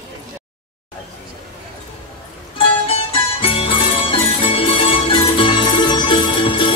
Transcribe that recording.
(no speech)